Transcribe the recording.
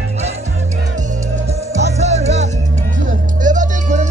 Afei hwɛ, yɛbɛdi nkonim.